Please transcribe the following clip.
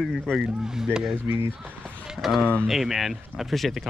Fucking big ass beanies. Hey man, I appreciate the